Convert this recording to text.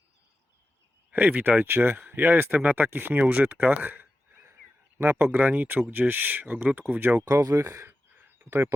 Hej, witajcie. Ja jestem na takich nieużytkach, na pograniczu gdzieś ogródków działkowych. Tutaj po